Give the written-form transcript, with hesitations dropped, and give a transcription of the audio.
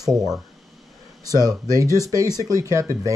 4. So they just basically kept advancing.